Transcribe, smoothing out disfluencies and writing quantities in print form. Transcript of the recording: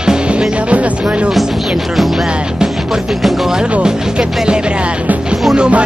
Me lavo las manos y entro en un bar. Por fin tengo algo que celebrar. Un.